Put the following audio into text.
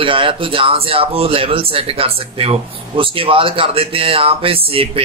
लगाया, तो जहां से आप वो लेवल सेट कर सकते हो। उसके बाद कर देते हैं यहाँ पे सेव पे।